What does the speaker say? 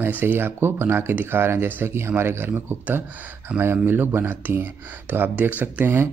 ऐसे ही आपको बना के दिखा रहे हैं जैसे कि हमारे घर में कोफ्ता हमारी अम्मी लोग बनाती हैं। तो आप देख सकते हैं।